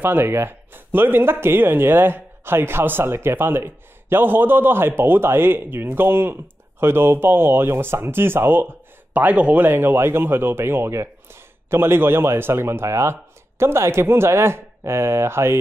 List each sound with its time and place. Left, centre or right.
0.0 s speech: right